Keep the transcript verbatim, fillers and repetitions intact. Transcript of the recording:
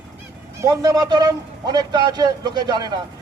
বন্দে মাতরম অনেকটা আছে, লোকে জানে না।